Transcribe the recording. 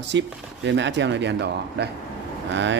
Ship lên mã cho em là đèn đỏ đây. Đấy.